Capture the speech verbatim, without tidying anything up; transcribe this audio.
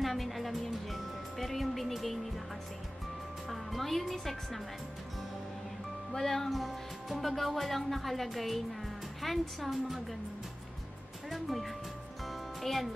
Namin alam yung gender. Pero yung binigay nila kasi, uh, mga unisex naman. Ayan. Walang, kumbaga walang nakalagay na handsome, mga ganun. Alam mo yun. Ayan.